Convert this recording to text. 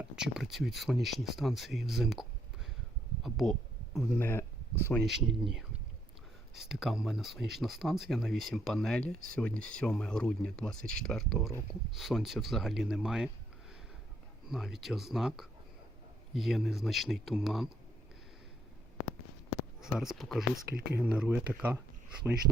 Чи працюють сонячні станції взимку або в несонячні дні. Ось така у мене сонячна станція на 8 панелі. Сьогодні 7 грудня 2024 року. Сонця взагалі немає. Навіть ознак. Є незначний туман. Зараз покажу, скільки генерує така сонячна.